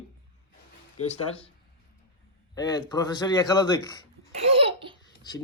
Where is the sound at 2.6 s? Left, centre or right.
Centre.